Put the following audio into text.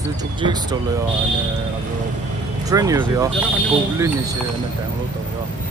ཚོད་11་ཙམ་ལ་ཡ་ཨ་ནི་ང་ཚོ་ཊེན་ཡོད་རེད་ཡ། ཧུབ་ལི་ནས་བྱས་ཨ་ནི་སྦེང་ལོར་དང་ཡ།